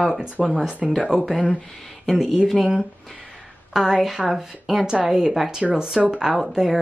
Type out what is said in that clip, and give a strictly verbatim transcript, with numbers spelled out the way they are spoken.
It's one less thing to open in the evening. I have antibacterial soap out there.